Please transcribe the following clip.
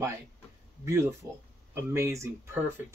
My beautiful, amazing, perfect.